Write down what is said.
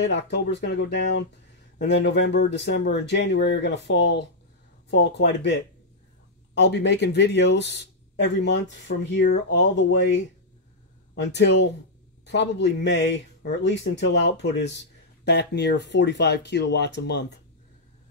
October's going to go down, and then November, December, and January are going to fall quite a bit. I'll be making videos every month from here all the way until probably May, or at least until output is back near 45 kilowatts a month.